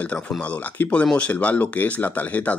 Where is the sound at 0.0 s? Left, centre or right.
Centre.